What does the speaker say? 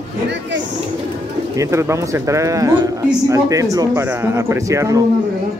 Mientras vamos a entrar al templo para apreciarlo.